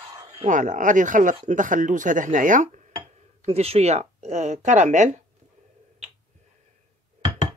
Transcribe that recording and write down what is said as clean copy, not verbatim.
Voilà، غادي نخلط، ندخل اللوز هذا هنايا، ندير شوية كراميل.